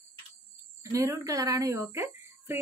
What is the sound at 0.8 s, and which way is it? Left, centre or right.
Speech, right.